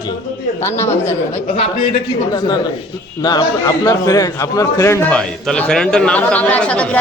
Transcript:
তার নাম আমি জানি না ভাই। আচ্ছা, আপনি এটা কি করতেছেন? না, আপনার ফ্রেন্ড হয়, তাহলে ফ্রেন্ডের নামটা আমরা একসাথে।